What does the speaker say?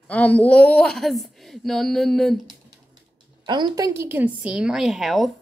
I'm low as... No, no, no. I don't think you can see my health.